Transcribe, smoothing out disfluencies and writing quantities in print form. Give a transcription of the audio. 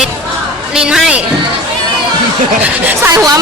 ลินให้ ใส่หัว